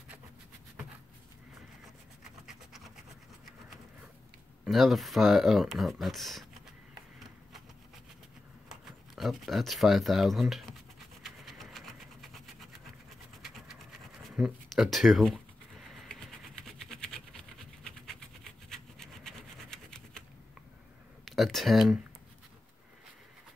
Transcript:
Another 5. Oh, no, that's... Oh, that's 5,000. A 2. A 10.